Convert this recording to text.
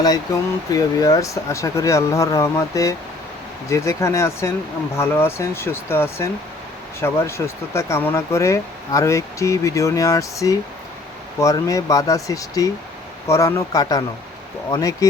আলাইকুম প্রিয় ভিউয়ার্স, আশা করি আল্লাহর রহমতে যে যেখানে আছেন ভালো আছেন, সুস্থ আছেন। সবার সুস্থতা কামনা করে আরও একটি ভিডিও নিয়ে আসছি, কর্মে বাধা সৃষ্টি করানো কাটানো। অনেকের।